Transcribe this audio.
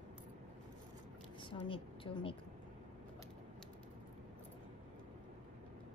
So need to make.